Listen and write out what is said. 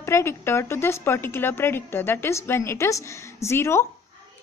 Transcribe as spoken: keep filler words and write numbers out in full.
Predictor to this particular predictor, that is when it is zero.